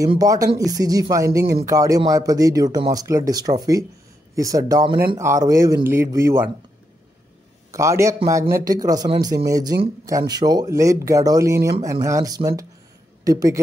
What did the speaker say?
Important ECG finding in cardiomyopathy due to muscular dystrophy is a dominant R wave in lead V1. Cardiac magnetic resonance imaging can show late gadolinium enhancement typical.